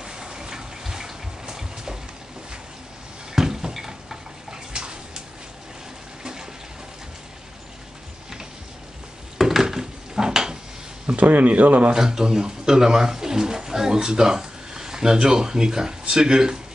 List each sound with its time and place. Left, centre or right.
0.0 s water: right
3.3 s a sound: centre
4.5 s bathtub: right
9.4 s a sound: centre
11.1 s speech: right
11.9 s speech: right